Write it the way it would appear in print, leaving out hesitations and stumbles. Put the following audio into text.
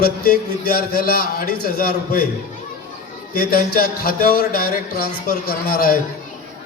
प्रत्येक विद्यार्थ्याला 2500 रुपये ते त्यांच्या खात्यावर डायरेक्ट ट्रान्सफर करणार आहेत.